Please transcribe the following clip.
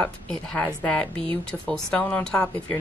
It has that beautiful stone on top. If you're